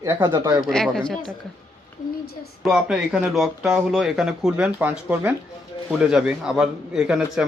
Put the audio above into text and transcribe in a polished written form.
1000 টাকা করে পাবেন। 1000 টাকা। তো আপনার এখানে লকটা হলো, এখানে খুলবেন, পাঞ্চ করবেন, খুলে যাবে। আবার এখানে।